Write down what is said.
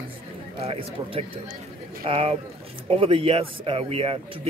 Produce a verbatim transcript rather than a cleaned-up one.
Uh, is protected. Uh, over the years, uh, we are today.